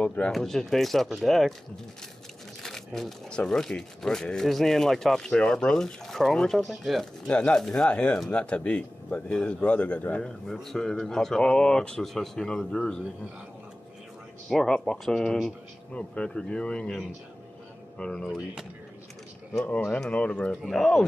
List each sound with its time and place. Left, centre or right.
0.0 s speech: centre
0.3 s speech: centre
2.6 s speech: centre
7.2 s speech: centre
10.2 s speech: centre
14.5 s speech: centre
20.0 s speech: centre